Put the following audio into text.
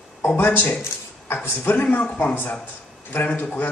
Обаче, ако се върнем малко по-назад, времето, когато